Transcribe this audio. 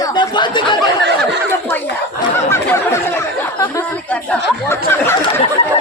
என்ன பார்த்து கேட்டாங்க. இந்த பையன் என்னன்னு கேட்டான்.